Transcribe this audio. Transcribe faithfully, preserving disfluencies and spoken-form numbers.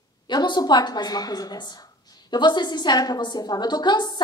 Eu não suporto mais uma coisa dessa. Eu vou ser sincera pra você, Flávio. Eu tô cansada.